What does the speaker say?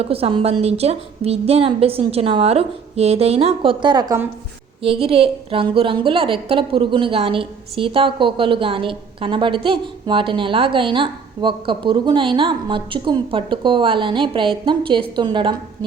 సంబంధించిన విద్యనభ్యసించినవారు ఏదైనా కొత్త రకం ఎగిరే రంగురంగుల రెక్కల పురుగుని గానీ, సీతాకోకలు గానీ కనబడితే వాటినెలాగైనా ఒక్క పురుగునైనా మచ్చుకు పట్టుకోవాలనే ప్రయత్నం చేస్తుండడం.